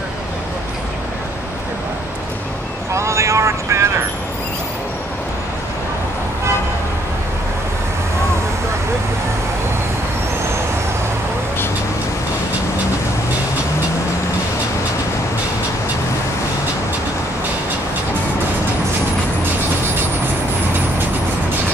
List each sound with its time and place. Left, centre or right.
2.9 s vehicle: right